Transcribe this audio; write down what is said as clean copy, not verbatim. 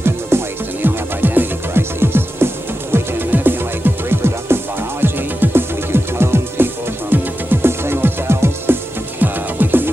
Been replaced and they'll have identity crises. We can manipulate reproductive biology. We can clone people from single cells. We can